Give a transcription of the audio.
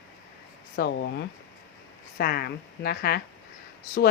2 3นะคะ ส่วน